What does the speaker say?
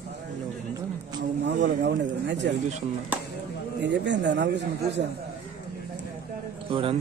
మా వాళ్ళు కాకుండా మ్యాచ్. 5-0. నేను చెప్పింది 4-0 చూసాను. వాడు.